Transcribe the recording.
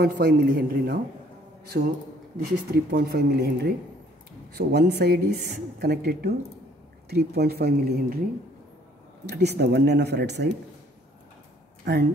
3.5 millihenry now. So this is 3.5 millihenry. So one side is connected to 3.5 millihenry, that is the 1 nanofarad side, and